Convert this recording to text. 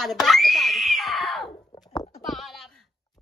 Body, body, body.